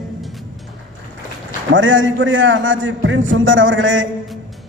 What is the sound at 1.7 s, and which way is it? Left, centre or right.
A man's voice, right.